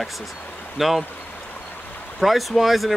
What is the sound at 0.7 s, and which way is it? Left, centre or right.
Speech, centre.